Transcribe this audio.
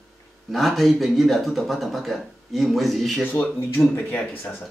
Na hata hii pengine hatutapata mpaka hii mwezi ishe. So ni June peke yake sasa.